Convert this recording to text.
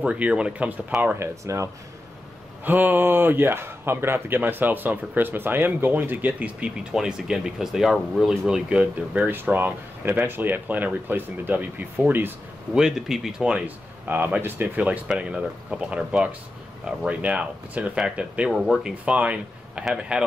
Over here when it comes to power heads. Now, oh yeah, I'm gonna have to get myself some for Christmas. I am going to get these PP20s again because they are really, really good. They're very strong, and eventually I plan on replacing the WP40s with the PP20s. I just didn't feel like spending another couple $100 right now, considering the fact that they were working fine. I haven't had